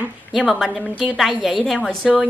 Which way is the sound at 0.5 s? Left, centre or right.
Centre.